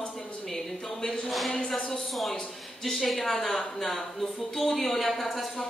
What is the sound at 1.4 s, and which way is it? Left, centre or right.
Speech, centre.